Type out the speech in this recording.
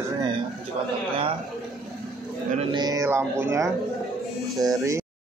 Ya, kunci kontaknya. Dan ini lampunya seri.